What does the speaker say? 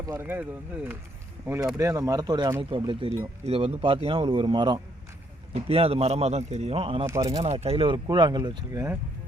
பாருங்கள், இது வந்து உங்களுக்கு அப்படியே அந்த மரத்தோடைய அமைப்பு அப்படியே தெரியும். இதை வந்து பார்த்தீங்கன்னா உங்களுக்கு ஒரு மரம், இப்பயும் அது மரமாக தான் தெரியும். ஆனால் பாருங்கள், நான் கையில் ஒரு கூழாங்கல் வச்சுருக்கேன்.